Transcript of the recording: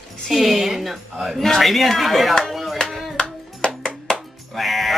Sí. No. ¿No sabéis villancicos?